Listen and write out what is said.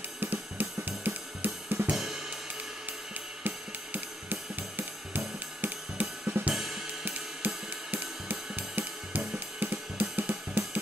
(no speech)